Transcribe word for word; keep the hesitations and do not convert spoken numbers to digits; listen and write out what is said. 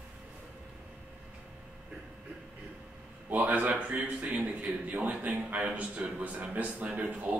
Well, as I previously indicated, the only thing I understood was that Miss Lander told.